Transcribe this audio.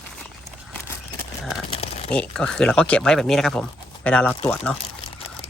นี่ก็คือเราก็เก็บไว้แบบนี้นะครับผม เวลาเราตรวจเนาะ